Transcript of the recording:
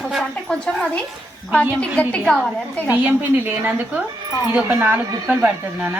అంటే కొంచెం అది క్వాంటిటీ గట్టిగా కావాలి, అంతే కదా? బియ్యం పిండి లేనందుకు ఇది ఒక 4 గుప్పలు పడుతుంది నాన్న.